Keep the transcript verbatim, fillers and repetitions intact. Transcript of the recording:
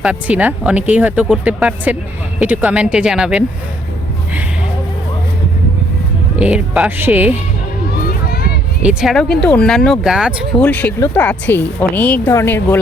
পারছি না, অনেকেই হয়তো করতে পারছেন, একটু কমেন্টে জানাবেন। এর পাশে এছাড়াও কিন্তু অন্যান্য গাছ ফুল সেগুলো তো আছেই, অনেক ধরনের গোলাপ।